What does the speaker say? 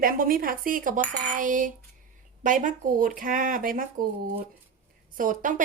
แบมบ่มีผักซี่กับบ่ใส่ ใบมะกรูดค่ะ ใบมะกรูด สดต้องเป็น